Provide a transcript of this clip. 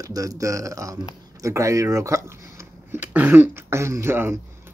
the gravy real quick. And.